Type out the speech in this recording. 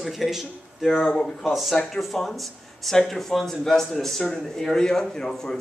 Diversification. There are what we call sector funds. Sector funds invest in a certain area, you know, for